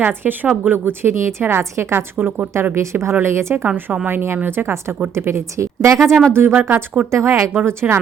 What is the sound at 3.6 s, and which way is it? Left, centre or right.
A woman's voice, right.